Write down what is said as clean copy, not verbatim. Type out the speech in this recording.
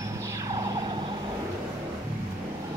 (no speech)